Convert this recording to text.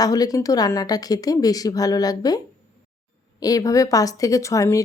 তাহলে কিন্তু রান্নাটা খেতে বেশি ভালো লাগবে। এইভাবে 5 থেকে 6 মিনিট।